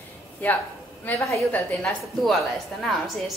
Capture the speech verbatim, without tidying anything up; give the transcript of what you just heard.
Ja me vähän juteltiin näistä tuoleista. Nämä on siis